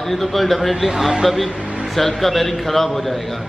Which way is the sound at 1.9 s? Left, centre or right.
Centre.